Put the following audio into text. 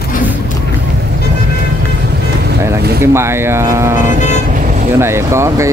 Đây là những cái mai như này có cái.